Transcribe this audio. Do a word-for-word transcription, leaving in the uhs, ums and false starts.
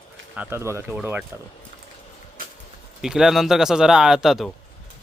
हातात बघा केवढं वाटतं तो. पिकल्यानंतर कसा जरा आळता तो.